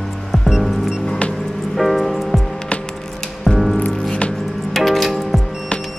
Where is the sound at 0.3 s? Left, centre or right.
Centre.